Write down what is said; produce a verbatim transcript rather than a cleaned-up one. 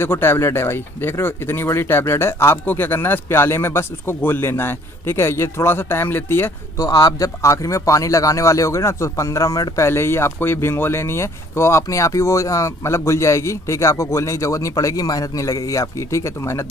देखो टैबलेट है भाई, देख रहे हो इतनी बड़ी टैबलेट है। आपको क्या करना है, इस प्याले में बस उसको घोल लेना है, ठीक है। ये थोड़ा सा टाइम लेती है, तो आप जब आखिरी में पानी लगाने वाले होगे ना तो पंद्रह मिनट पहले ही आपको ये भिगो लेनी है, तो अपने आप ही वो आ, मतलब घुल जाएगी, ठीक है। आपको घोलने की जरूरत नहीं पड़ेगी, मेहनत नहीं लगेगी आपकी, ठीक है। तो मेहनत।